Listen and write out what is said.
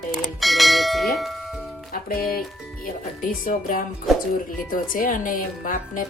Healthy રહીએ છીએ. આપણે 250 ગ્રામ ખજૂર લીધો છે અને માપને.